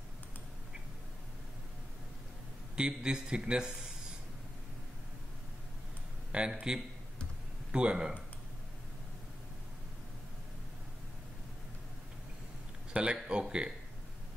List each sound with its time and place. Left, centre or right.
2.7 s a man's voice: centre
6.3 s a man's voice: centre
12.9 s a man's voice: centre